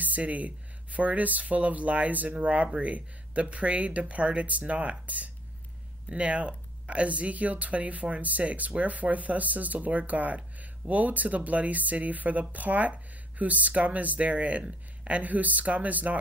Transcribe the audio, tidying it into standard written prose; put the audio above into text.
City, for it is full of lies and robbery. The prey departeth not. Now, Ezekiel 24:6, wherefore thus says the Lord God, woe to the bloody city, for the pot whose scum is therein, and whose scum is not